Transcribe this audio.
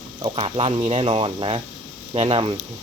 โอกาสลั่นมีแน่นอนนะ แนะนำ